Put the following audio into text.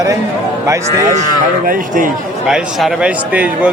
22 23। 22.5 23। 22 22.5 23।